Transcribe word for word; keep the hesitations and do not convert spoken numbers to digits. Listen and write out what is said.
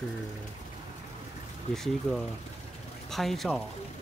是，也是一个拍照。